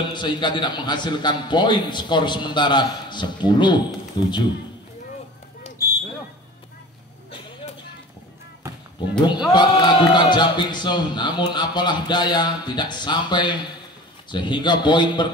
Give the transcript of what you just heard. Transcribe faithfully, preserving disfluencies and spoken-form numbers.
Sehingga tidak menghasilkan poin. Skor sementara sepuluh tujuh. Punggung empat lakukan jumping serve, namun apalah daya tidak sampai sehingga poin ber